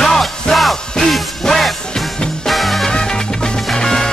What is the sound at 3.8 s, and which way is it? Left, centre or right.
Music, centre.